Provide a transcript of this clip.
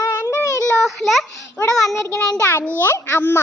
എന്റെ വീട്ടിൽ ഇവിടെ വന്നിരിക്കുന്ന എന്റെ അനിയൻ, അമ്മ.